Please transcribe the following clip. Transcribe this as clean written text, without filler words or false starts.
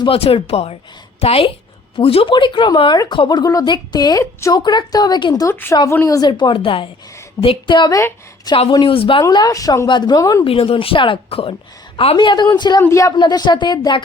বছর পর। তাই পুজো পরিক্রমার খবরগুলো দেখতে চোখ রাখতে হবে কিন্তু ট্রাভো নিউজের পর্দায়। দেখতে হবে ট্রাভো নিউজ বাংলা, সংবাদ ভ্রমণ বিনোদন সারাক্ষণ। আমি এতক্ষণ ছিলাম দিয়ে আপনাদের সাথে। দেখা।